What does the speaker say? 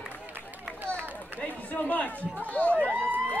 Thank you so much.